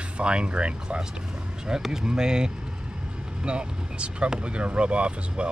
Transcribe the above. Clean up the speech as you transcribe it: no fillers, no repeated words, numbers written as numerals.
Fine-grained clastic rocks, right? These may, no, it's probably going to rub off as well.